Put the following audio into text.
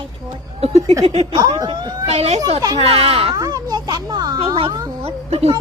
ไปไลฟ์สดค่ะ เมียแสนหมอ ให้ไวโพส